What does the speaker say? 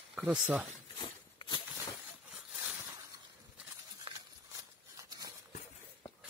Краса.